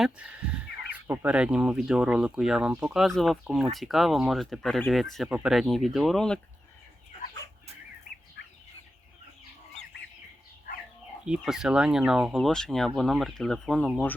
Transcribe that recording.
В попередньому відеоролику я вам показував. Кому цікаво, можете передивитися попередній відеоролик. І посилання на оголошення або номер телефону можу.